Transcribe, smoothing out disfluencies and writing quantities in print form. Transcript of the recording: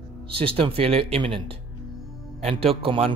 System failure imminent. Enter command